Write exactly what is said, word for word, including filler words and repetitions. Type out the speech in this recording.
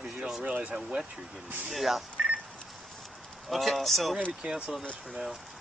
Because you don't realize how wet you're getting. Yeah. Uh, Okay, so we're gonna be canceling this for now.